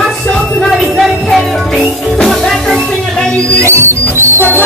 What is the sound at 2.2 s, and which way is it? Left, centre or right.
Music, centre.